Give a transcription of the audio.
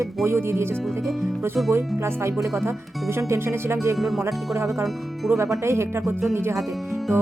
বইও দিয়ে দিয়েছে স্কুল থেকে, প্রচুর বই, ক্লাস 5 বলে কথা। তো ভীষণ টেনশনে ছিলাম যে এগুলোর মলাট কী করে হবে, কারণ পুরো ব্যাপারটাই হেক্টর করতো নিজে হাতে। তো।